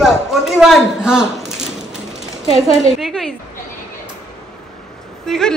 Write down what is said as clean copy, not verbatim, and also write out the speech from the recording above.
Only one. हाँ। कैसा लग, देखो देखो।